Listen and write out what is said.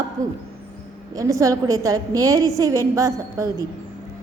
என்று சொல்லக்கூடிய தலைப்பு நேரிசை வெண்பா பகுதி.